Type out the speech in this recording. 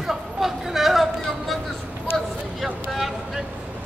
Fucking head off your mother's pussy, you bastard!